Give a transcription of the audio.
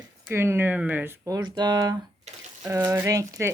Günlüğümüz burada. Renkli.